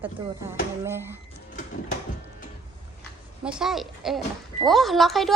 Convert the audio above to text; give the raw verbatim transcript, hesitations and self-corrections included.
ประตูทางให้แม่ ไม่ใช่ เออโอ้ล็อกให้ด้วย